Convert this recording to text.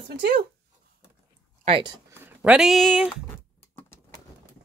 This one too. All right. Ready?